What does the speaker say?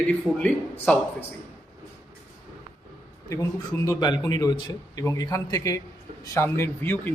এটি fully south facing. দেখুন, খুব সুন্দর ব্যালকনি রয়েছে এবং এখান থেকে সামনের ভিউ।